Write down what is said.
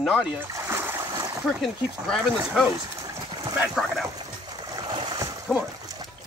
Nadia freaking keeps grabbing this hose. Bad crocodile. Come on.